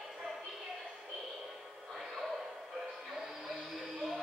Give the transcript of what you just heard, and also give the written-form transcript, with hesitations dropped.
For a weekend of skiing. I know, but it's the only place we can.